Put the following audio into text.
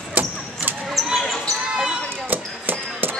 Everybody else.